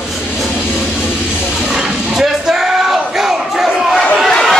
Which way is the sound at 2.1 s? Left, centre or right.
Centre.